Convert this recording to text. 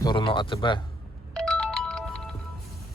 Сторону АТБ.